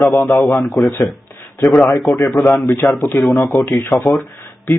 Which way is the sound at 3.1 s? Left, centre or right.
Centre.